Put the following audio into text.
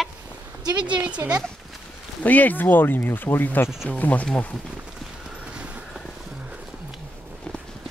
991. To jedź z Wolim już, Woli tak, tu masz samochód.